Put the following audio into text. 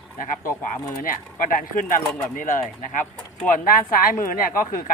นะครับ ตัวขวามือเนี่ยก็ดันขึ้นดันลงแบบนี้เลยนะครับ ส่วนด้านซ้ายมือเนี่ยก็คือ